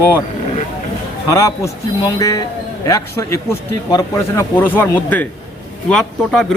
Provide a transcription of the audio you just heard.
পর সারা পশ্চিমবঙ্গে 121টি কর্পোরেশনের পৌরসভার মধ্যে 74টা।